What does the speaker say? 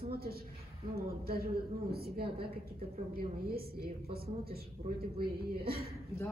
Смотришь, ну, даже, ну, у себя, да, какие-то проблемы есть, и посмотришь, вроде бы и. Да.